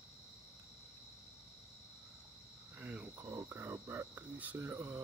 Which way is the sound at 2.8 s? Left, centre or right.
Right.